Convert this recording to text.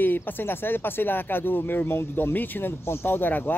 Passei na Célia, passei lá na casa do meu irmão do Domite, né, do Pontal do Araguaia.